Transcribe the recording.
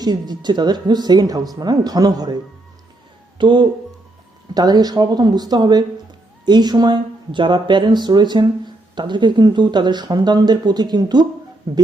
দিচ্ছে তাদের কিন্তু সেকেন্ড হাউস মানে ধনঘরে। তো তাদেরকে সর্বপ্রথম বুঝতে হবে এই সময় যারা প্যারেন্টস রয়েছেন তাদেরকে কিন্তু তাদের সন্তানদের প্রতি কিন্তু।